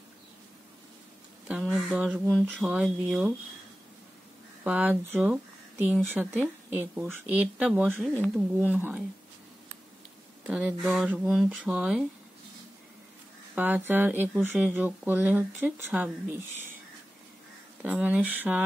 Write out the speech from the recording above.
তার মানে 10 গুণ 6 বিয়োগ 5 যোগ 3 সাথে 21, এরটা বসে কিন্তু গুণ হয়। তাহলে 10 গুণ 6, 5 আর 21-এ যোগ করলে হচ্ছে 26, তার মানে 60।